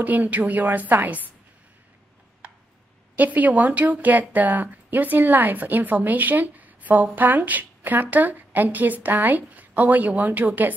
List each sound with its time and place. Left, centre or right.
0.0 s speech: right
3.2 s speech: right